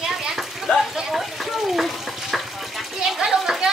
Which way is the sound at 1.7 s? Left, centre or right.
Centre.